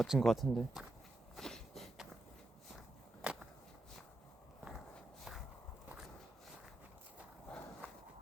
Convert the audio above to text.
멋진 것 같은데.